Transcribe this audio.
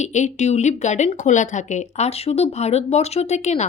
এই tulip garden খোলা থাকে। আর শুধু ভারতবর্ষ থেকে না।